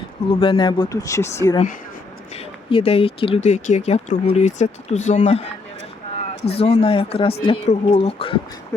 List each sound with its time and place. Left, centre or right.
0.3 s speech: centre
2.3 s speech: left
6.4 s speech: left